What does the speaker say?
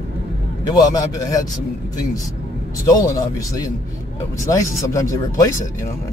Yeah, well, I've had some things stolen, obviously, and what's nice is sometimes they replace it, you know.